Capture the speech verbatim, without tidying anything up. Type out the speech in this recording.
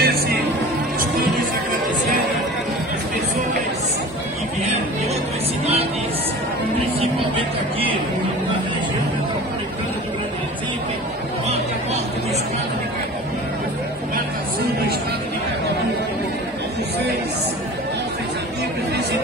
Estamos agradecendo as pessoas que vieram de outras cidades, principalmente aqui na região metropolitana do Grande Recife, Mata Norte do estado de Pernambuco, Mata Sul do estado de Pernambuco. A vocês, jovens amigos visitantes.